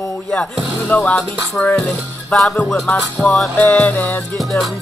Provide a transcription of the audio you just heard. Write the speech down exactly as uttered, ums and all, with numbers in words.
Yeah, you know I be trailing, vibing with my squad, badass, get the.